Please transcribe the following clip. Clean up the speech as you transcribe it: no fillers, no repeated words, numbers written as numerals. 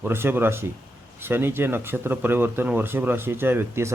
वृषभ राशी. शनीचे नक्षत्र परिवर्तन वृषभ राशीच्या व्यक्तीसाठी.